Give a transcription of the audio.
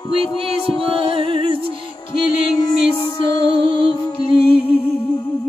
With his words, killing me softly.